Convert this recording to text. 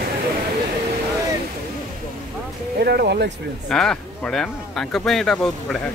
ଏଇଟା ଗୋଟେ ଭଲ ଏକ୍ସପିରିଏନ୍ସ। ହଁ, ବଢ଼ିଆ ନା, ତାଙ୍କ ପାଇଁ ଏଇଟା ବହୁତ ବଢ଼ିଆ।